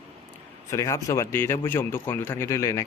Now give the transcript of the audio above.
สวัสดีครับ สวัสดีท่านผู้ชมทุกคนทุกท่านกันด้วยเลยนะ